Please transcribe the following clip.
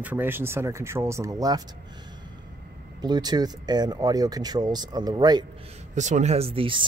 Information center controls on the left, Bluetooth and audio controls on the right. This one has the